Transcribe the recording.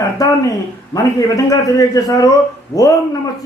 అర్థాన్ని మనకి ఈ విధంగా తెలియజేశారు. ఓం నమ.